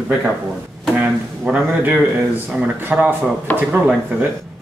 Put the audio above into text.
Breakout board. And what I'm going to do is I'm going to cut off a particular length of it.